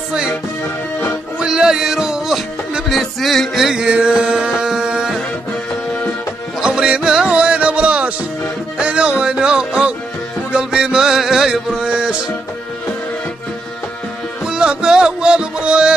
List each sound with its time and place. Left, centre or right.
1.4 s music: centre
2.9 s music: centre
3.8 s music: right
5.7 s music: left
6.6 s music: centre
14.4 s music: centre